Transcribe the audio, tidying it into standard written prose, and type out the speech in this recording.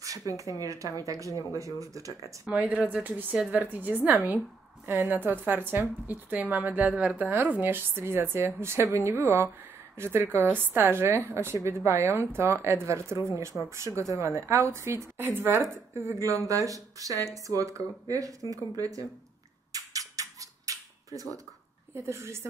Przepięknymi rzeczami, także nie mogę się już doczekać. Moi drodzy, oczywiście Edward idzie z nami na to otwarcie i tutaj mamy dla Edwarda również stylizację, żeby nie było, że tylko starzy o siebie dbają, to Edward również ma przygotowany outfit. Edward, wyglądasz przesłodko, wiesz, w tym komplecie. Przesłodko. Ja też już jestem.